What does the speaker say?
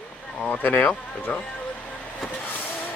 되네요. 그죠?